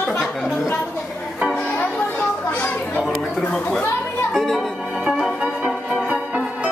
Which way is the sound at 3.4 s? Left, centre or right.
Centre.